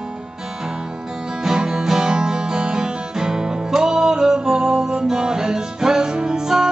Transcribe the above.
I thought of all the modest presents.